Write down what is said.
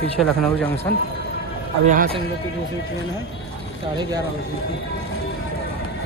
पीछे लखनऊ जंक्शन। अब यहाँ से हम लोग की दूसरी ट्रेन है 11:30 बजे की।